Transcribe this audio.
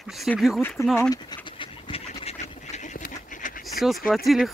Все бегут к нам. Все, схватили.